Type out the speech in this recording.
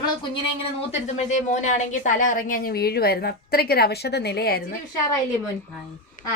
നമ്മൾ കുഞ്ഞിനെ ഇങ്ങനെ നൂത്തിരുത്തുമ്പോഴത്തേ മോനാണെങ്കിൽ തല ഇറങ്ങി അങ്ങ് വീഴുമായിരുന്നു. അത്രയ്ക്കൊരു അവശത നിലയായിരുന്നു. ഉഷാറായില്ലേ മോൻ? ആ.